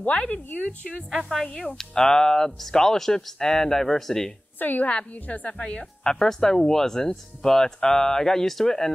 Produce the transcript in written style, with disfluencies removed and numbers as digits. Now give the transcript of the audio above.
Why did you choose FIU? Scholarships and diversity. So you happy you chose FIU? At first I wasn't, but I got used to it, and